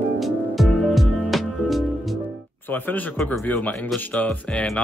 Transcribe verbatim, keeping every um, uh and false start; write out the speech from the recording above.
So I finished a quick review of my English stuff, and now